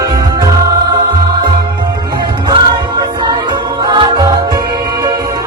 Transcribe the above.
Єднаймося, Юра, родина.